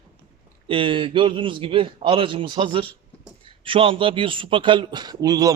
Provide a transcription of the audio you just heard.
Gördüğünüz gibi aracımız hazır. Şu anda bir suprakal uygulama.